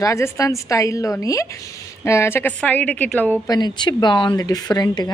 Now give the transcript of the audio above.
రాజస్థాన్ స్టైల్లోని చక్కగా సైడ్కి ఇట్లా ఓపెన్ ఇచ్చి బాగుంది డిఫరెంట్గా.